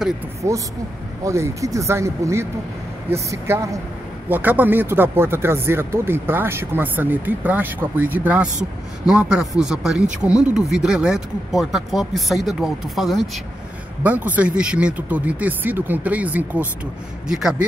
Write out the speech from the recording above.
Preto fosco, olha aí que design bonito esse carro. O acabamento da porta traseira todo em plástico, maçaneta em plástico, apoio de braço, não há parafuso aparente, comando do vidro elétrico, porta-copo e saída do alto-falante. Banco, seu revestimento todo em tecido, com 3 encostos de cabeça.